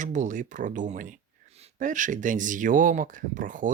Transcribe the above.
Були продумані. Перший день зйомок проходив.